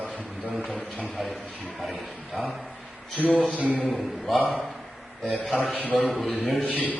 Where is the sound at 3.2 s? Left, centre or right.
Left.